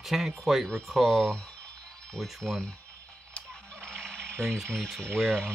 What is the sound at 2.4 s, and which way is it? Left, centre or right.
Speech, centre.